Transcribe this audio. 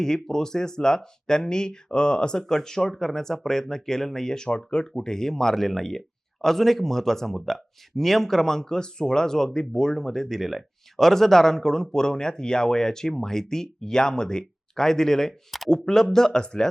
प्रोसेसला त्यांनी असं कट शॉर्ट करण्याचा प्रयत्न केलेला नाहीये, शॉर्टकट कुठेही मारलेला नाहीये. अजून एक महत्त्वाचा मुद्दा, नियम क्रमांक 16 जो अगदी बोल्डमध्ये दिलेला आहे, अर्जदारांकडून पुरवण्यात यावयाची माहिती यामध्ये काय दिलेलं आहे, उपलब्ध असल्यास.